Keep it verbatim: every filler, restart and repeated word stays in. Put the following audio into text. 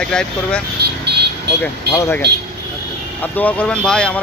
Ride করবেন। ওকে, ভালো থাকেন আর দোয়া করবেন ভাই আমার।